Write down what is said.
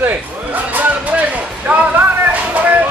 Dale, dale, Moreno. Ya, dale, Moreno.